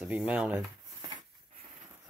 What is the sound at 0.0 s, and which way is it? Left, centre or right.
Speech, centre.